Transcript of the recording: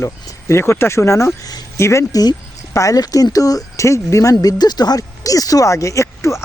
রেকর্ডটা শোনানো। ইভেন কি পাইলট কিন্তু ঠিক বিমান বিধ্বস্ত হওয়ার কিছু আগে, একটু।